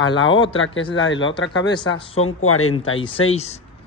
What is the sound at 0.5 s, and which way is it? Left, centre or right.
Speech, left.